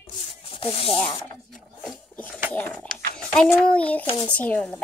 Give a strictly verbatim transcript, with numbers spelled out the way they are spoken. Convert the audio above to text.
But yeah, you can see it on the back. I know you can see it on the back.